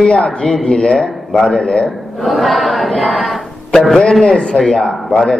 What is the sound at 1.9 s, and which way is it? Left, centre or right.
A man's voice, centre.